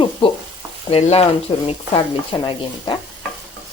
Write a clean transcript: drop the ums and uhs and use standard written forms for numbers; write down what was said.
ಉಪ್ಪು, ಅದೆಲ್ಲ ಒಂಚೂರು ಮಿಕ್ಸ್ ಆಗಲಿ ಚೆನ್ನಾಗಿ ಅಂತ.